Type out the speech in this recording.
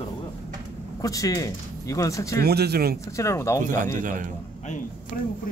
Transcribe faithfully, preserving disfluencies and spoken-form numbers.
그렇지. 이건 색칠 고무 재질은 색칠하라고 나온 게 도색 안 되잖아요. 아니니까 이거. 아니, 프레임.